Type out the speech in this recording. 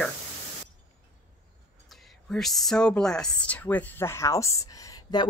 We're so blessed with the house that